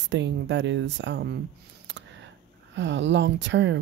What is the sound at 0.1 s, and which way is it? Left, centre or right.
Speech, right.